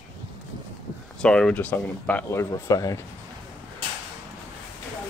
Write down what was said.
Sorry, we're just having a battle over a fag.